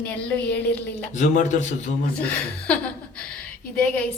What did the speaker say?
ಎಲ್ಲೂ ಹೇಳಿರ್ಲಿಲ್ಲ. ಝೂಮ್ ಮಾಡಿ ತೋರ್ಸು, ಝೂಮ್ ಮಾಡಿ ತೋರ್ಸು. ಇದೇ ಗೈಸ್.